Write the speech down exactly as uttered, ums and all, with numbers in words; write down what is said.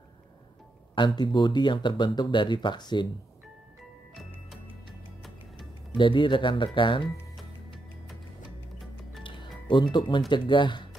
antibodi yang terbentuk dari vaksin. Jadi rekan-rekan, untuk mencegah